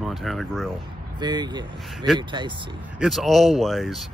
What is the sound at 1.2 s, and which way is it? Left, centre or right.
Speech, centre.